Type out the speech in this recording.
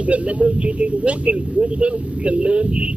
The lemon treated who in groups can learn.